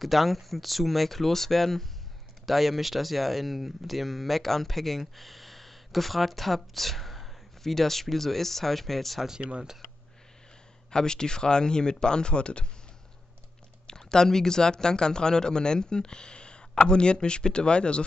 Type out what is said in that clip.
Gedanken zu Mac loswerden, da ihr mich das ja in dem Mac Unpacking gefragt habt, wie das Spiel so ist, habe ich mir jetzt halt habe ich die Fragen hiermit beantwortet. Dann, wie gesagt, danke an 300 Abonnenten. Abonniert mich bitte weiter, so.